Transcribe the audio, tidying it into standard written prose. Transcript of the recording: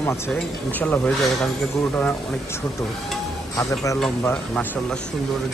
আছে, ইনশাল্লাহ হয়ে যাবে, কারণ কি গরুটা অনেক ছোট, হাতে পায়ে লম্বা, মাশাল্লাহ সুন্দর।